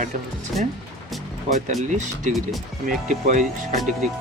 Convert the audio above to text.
এটা হচ্ছে 45 ডিগ্রি। আমি একটি 60 ডিগ্রি।